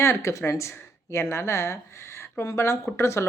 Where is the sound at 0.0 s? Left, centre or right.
Left.